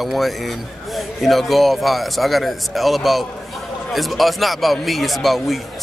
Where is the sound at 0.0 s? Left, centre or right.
Centre.